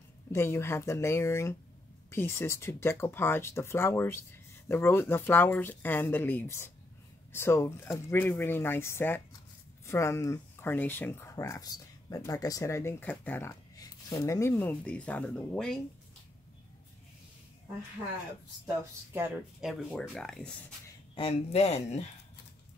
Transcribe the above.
Then you have the layering pieces to decoupage the flowers, the flowers and the leaves. So a really, really nice set from Carnation Crafts. But like I said, I didn't cut that out. So let me move these out of the way. I have stuff scattered everywhere, guys. And then